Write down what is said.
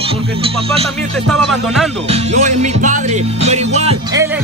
Porque tu papá también te estaba abandonando. No es mi padre, pero igual él es.